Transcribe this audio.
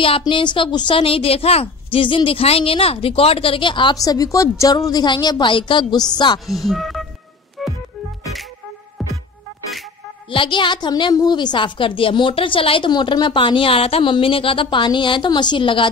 आपने इसका गुस्सा नहीं देखा, जिस दिन दिखाएंगे ना रिकॉर्ड करके आप सभी को जरूर दिखाएंगे भाई का गुस्सा। लगे हाथ हमने मुंह भी साफ कर दिया। मोटर चलाई तो मोटर में पानी आ रहा था, मम्मी ने कहा था पानी आए तो मशीन लगा।